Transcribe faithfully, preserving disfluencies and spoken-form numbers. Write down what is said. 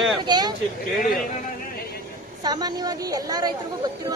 ಸಾಮಾನ್ಯವಾಗಿ ಎಲ್ಲಾ ರೈತರಿಗೂ ಗೊತ್ತಿರುವ.